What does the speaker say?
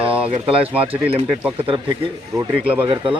Agartala smart city limited পক্ষ তরফ থেকে রোটারি ক্লাব আগরতলা।